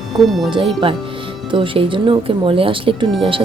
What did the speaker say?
খুব মজাই পায়। তো সেই জন্য ওকে মলে আসলে একটু নিয়ে আসা।